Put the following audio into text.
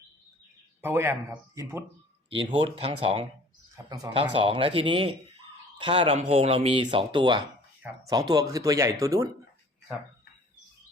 Power amp ครับ input Input ทั้งสอง ครับทั้งสอง ทั้งสองและทีนี้ถ้าลำโพงเรามีสองตัว ครับ สองตัวก็คือตัวใหญ่ตัวดุ้น ครับ